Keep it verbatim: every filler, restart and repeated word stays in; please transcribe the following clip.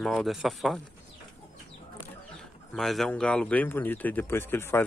Mal dessa fase. Mas é um galo bem bonito aí depois que ele faz.